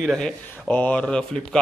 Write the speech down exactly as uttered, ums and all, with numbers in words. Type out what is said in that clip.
रहे। और फ्लिपकार्ट।